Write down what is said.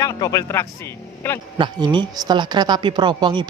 Yang double traksi. Nah, ini setelah kereta api Probowangi.